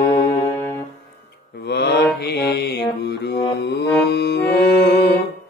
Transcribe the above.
Waheguru.